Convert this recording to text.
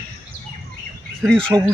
Shri সবুজ।